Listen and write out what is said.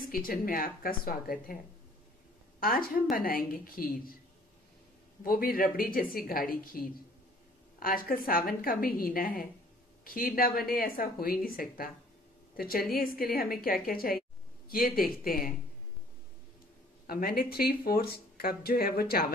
Kitchen में आपका स्वागत है। आज हम बनाएंगे खीर, वो भी रबड़ी जैसी गाढ़ी खीर। आजकल सावन का महीना है, खीर ना बने ऐसा हो ही नहीं सकता। तो चलिए इसके लिए हमें क्या क्या चाहिए ये देखते हैं। अब मैंने 3/4 कप जो है वो चावल।